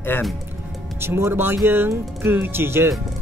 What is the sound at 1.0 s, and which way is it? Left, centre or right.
Speech, right.